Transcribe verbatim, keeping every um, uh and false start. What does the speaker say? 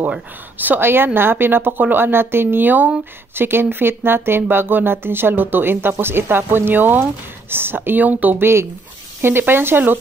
So, ayan na, pinapakuluan natin yung chicken feet natin bago natin siya lutuin. Tapos, itapon yung, yung tubig. Hindi pa yan siya luto.